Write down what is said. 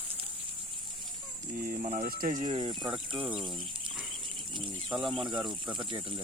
ఈ మన wastage product సలామన్ గారు ప్రిఫర్ చేయడం.